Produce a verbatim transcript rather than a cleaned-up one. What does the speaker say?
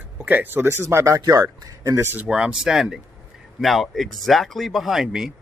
Okay, so this is my backyard, and this is where I'm standing. Now, exactly behind me